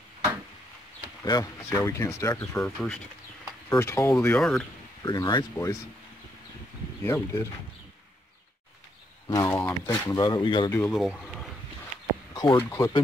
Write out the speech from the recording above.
Yeah, see how we can't stack her for our first haul to the yard. Friggin' rights, boys. Yeah, we did. Now, while I'm thinking about it, we got to do a little cord clipping.